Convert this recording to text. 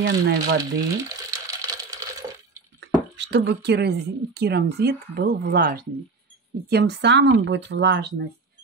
Воды, чтобы керамзит был влажный. И тем самым будет влажность.